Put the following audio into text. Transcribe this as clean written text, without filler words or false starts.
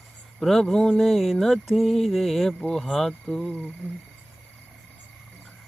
પ્રભુને નથી રે પોહાતું.